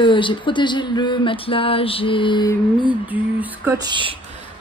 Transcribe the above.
J'ai protégé le matelas, j'ai mis du scotch.